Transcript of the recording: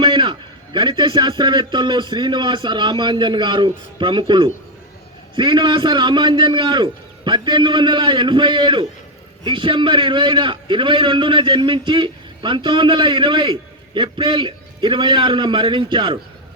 గణిత శాస్త్రవేత్తల్లో శ్రీనివాస రామానుజన్ గారు ప్రముఖులు. శ్రీనివాస రామానుజన్ గారు 1887 డిసెంబర్ 22న జన్మించి 1920 ఏప్రిల్ 26న మరణించారు.